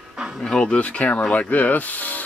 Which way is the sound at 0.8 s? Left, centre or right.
Left.